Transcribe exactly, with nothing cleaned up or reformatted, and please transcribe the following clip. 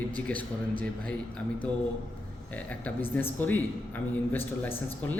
জিজ্ঞেস করেন যে ভাই, আমি তো একটা বিজনেস করি, আমি ইনভেস্টর লাইসেন্স করলে।